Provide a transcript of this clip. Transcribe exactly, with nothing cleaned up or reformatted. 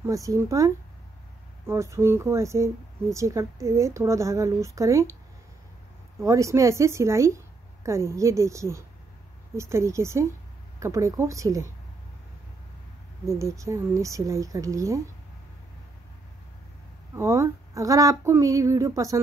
Machine पर और सुई को ऐसे नीचे करते हुए थोड़ा धागा लूज करें और इसमें ऐसे सिलाई करें। ये देखिए इस तरीके से कपड़े को सिलें। ये देखिए हमने सिलाई कर ली है। और अगर आपको मेरी वीडियो पसंद।